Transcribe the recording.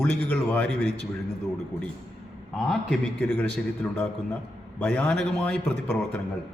ഗുളികകൾ വാരി വലിച്ചു വിഴുങ്ങുന്നതോടുകൂടി ആ കെമിക്കലുകൾ ശരീരത്തിലുണ്ടാക്കുന്ന ഭയാനകമായ പ്രതിപ്രവർത്തനങ്ങൾ.